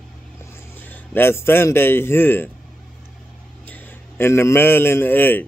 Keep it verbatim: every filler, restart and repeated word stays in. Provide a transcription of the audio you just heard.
That's Sunday here in the Maryland area.